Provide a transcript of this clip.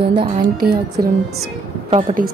வந்து anti oxidants properties.